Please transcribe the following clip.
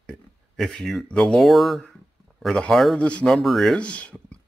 The lower or the higher this number is,